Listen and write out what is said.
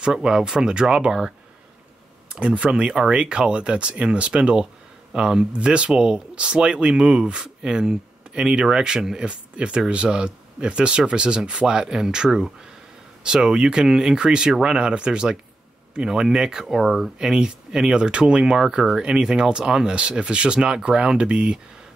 From the drawbar and from the R8 collet that's in the spindle, this will slightly move in any direction if this surface isn't flat and true. So you can increase your runout if there's like, you know, a nick or any other tooling mark or anything else on this. If it's just not ground to be